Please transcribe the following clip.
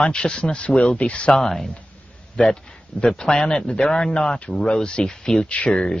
Consciousness will decide that the planet, there are not rosy futures.